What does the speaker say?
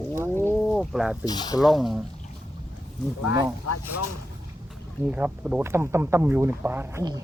โอ้ ปลาตื่นกล้อง นี่พี่น้อง นี่ครับ กระโดดตั้มตั้มตั้มอยู่นี่ปลาอะไร